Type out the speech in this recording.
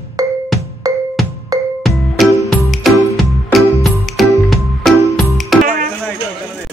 (no speech)